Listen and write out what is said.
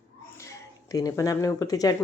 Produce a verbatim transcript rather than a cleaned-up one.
તેને પણ આપણે ઉપરથી ચાટ.